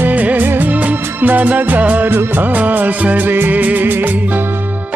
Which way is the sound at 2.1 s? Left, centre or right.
Right.